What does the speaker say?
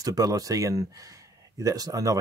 Stability, and that's another